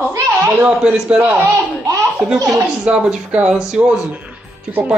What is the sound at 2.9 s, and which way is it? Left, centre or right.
Speech, right.